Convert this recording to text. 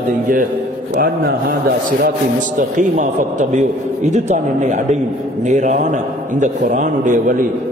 இதுதான் என்னை அடையும் நேரான இந்த குர்ஆனுடைய வழி.